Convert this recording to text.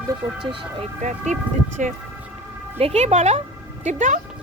করছে, একটা টিপ দিচ্ছে। দেখি বলো, টিপ দাও।